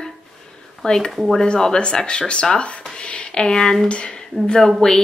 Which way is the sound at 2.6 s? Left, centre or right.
Left.